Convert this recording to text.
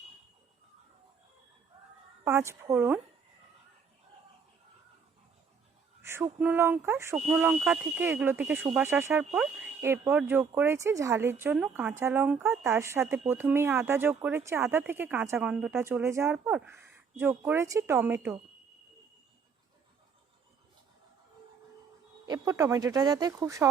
পাঁচ ফোড়ন, শুকনো লঙ্কা। শুকনো লঙ্কা থেকে এগুলো থেকে সুবাস আসার পর এরপর যোগ করেছি ঝালের জন্য কাঁচা লঙ্কা। তার সাথে প্রথমেই আদা যোগ করেছি, আদা থেকে কাঁচা গন্ধটা চলে যাওয়ার পর যোগ করেছি টমেটো। এরপর টমেটোটা যাতে খুব